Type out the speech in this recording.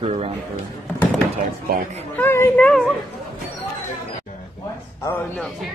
Screw around for the entire block. I know. Oh no.